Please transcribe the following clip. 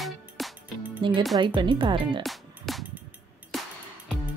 நீங்கள் ட்ரை பண்ணி பாருங்கள்.